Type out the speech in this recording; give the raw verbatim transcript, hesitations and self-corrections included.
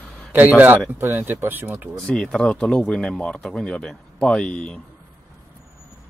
Che arriverà praticamente il prossimo turno. Sì, tradotto Lowin è morto, quindi va bene. Poi.